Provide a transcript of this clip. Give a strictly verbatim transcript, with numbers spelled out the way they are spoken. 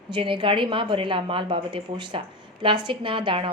જેને ગાડીમાં ભરેલા માલ બાબતે પૂછતા પ્લાસ્ટિકના દાણા.